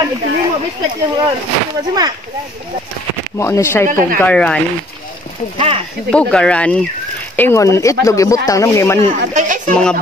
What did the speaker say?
Mo na siya pugaran. Pugaran. Ingon itlog ibutang na mga.